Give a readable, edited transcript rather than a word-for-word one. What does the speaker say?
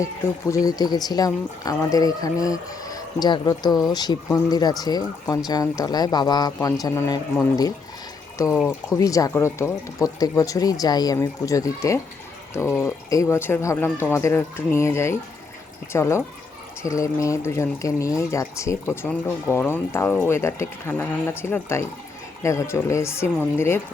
একটু পুজো দিতে গেছিলাম। আমাদের এখানে জাগ্রত শিব মন্দির আছে পঞ্চাননতলায়, বাবা পঞ্চাননের মন্দির। তো খুবই জাগ্রত, তো প্রত্যেক বছরই যাই আমি পুজো দিতে। তো এই বছর ভাবলাম তোমাদেরও একটু নিয়ে যাই। চলো, ছেলে মেয়ে দুজনকে নিয়েই যাচ্ছি। প্রচণ্ড গরম, তাও ওয়েদারটা একটু ঠান্ডা ঠান্ডা ছিল, তাই দেখো চলে এসেছি মন্দিরে।